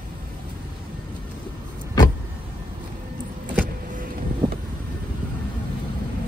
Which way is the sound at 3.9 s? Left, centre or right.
Right.